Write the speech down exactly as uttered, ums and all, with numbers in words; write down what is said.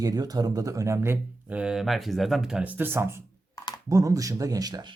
Geliyor. Tarımda da önemli e, merkezlerden bir tanesidir Samsun. Bunun dışında gençler.